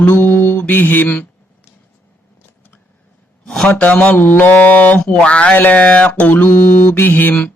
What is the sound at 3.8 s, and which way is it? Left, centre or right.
Speech, left.